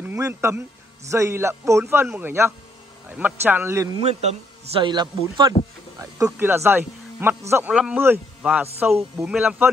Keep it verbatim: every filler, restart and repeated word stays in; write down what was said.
Nguyên tấm, dày là bốn phân mọi người nhá. Đấy, mặt tràn liền nguyên tấm, dày là bốn phân. Đấy, cực kỳ là dày. Mặt rộng năm mươi và sâu bốn mươi lăm phân.